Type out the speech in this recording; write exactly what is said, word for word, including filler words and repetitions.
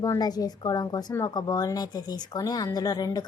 బోండా చేసుకోవడం కోసం ఒక బౌల్ని అయితే తీసుకొని అందులో రెండు.